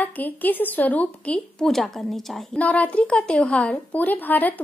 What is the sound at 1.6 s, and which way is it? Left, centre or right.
Speech, centre.